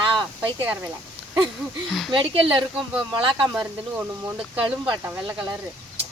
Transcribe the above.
பைத்தியக்கார வேலை. மெடிக்கலில் இருக்கும் இப்போ மிளகா மருந்துன்னு ஒன்று மூணு கழும்பாட்டம் வெள்ளை கலரு.